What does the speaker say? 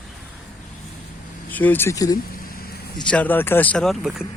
Şöyle çekelim. İçeride arkadaşlar var bakın.